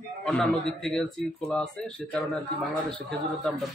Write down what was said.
অন্যান্য দিক থেকে এলসি খোলা আছে, সে কারণে আর কি বাংলাদেশে খেজুরের দামটা।